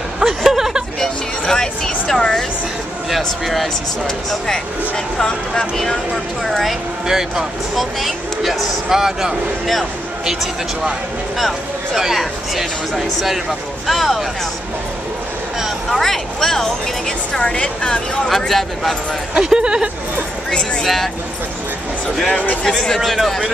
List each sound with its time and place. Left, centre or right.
0.2 s a sound: centre
0.9 s music: centre
3.1 s speech: centre
4.3 s speech: centre
7.1 s speech: centre
15.9 s speech: centre
18.3 s speech: centre
19.3 s speech: centre
20.8 s speech: centre
22.4 s speech: left
22.7 s speech: centre